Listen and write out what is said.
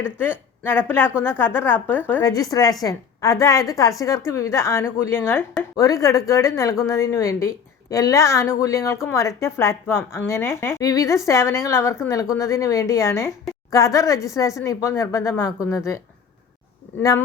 എടുത്ത് നടപ്പിലാക്കുന്ന ഖദർ app registration, അതായത് കർഷകർക്ക് വിവിധ ആനുകൂല്യങ്ങൾ ഒരു കുടക്കീഴിൽ നൽകുന്നതിനു വേണ്ടി, എല്ലാ ആനുകൂല്യങ്ങൾക്കും ഒരൊറ്റ പ്ലാറ്റ്ഫോം, അങ്ങനെ വിവിധ സേവനങ്ങൾ അവർക്ക് നൽകുന്നതിന് വേണ്ടിയാണ് ഖദർ രജിസ്ട്രേഷൻ ഇപ്പോൾ നിർബന്ധമാക്കുന്നത്.